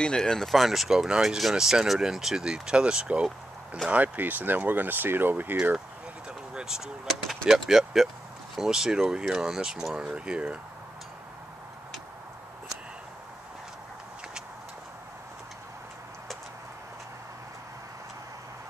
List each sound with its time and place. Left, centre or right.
0.0 s speech: centre
3.9 s speech: right
6.5 s a sound: centre
7.4 s speech: centre